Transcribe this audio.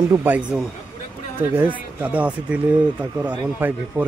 To bike zone. ତ guys, ଦାଦା ଆସିଥିଲେ ତାଙ୍କର R15 V4।